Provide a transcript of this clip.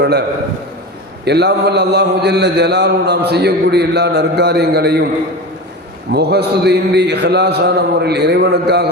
எல்லாம் வல்ல அல்லாஹு ஜல்ல ஜலாலு நாம் செய்யக்கூடிய எல்லா நற்காரியங்களையும் முகஸ்துதியின்றி இஹ்லாஸான முறையில் இறைவனுக்காக.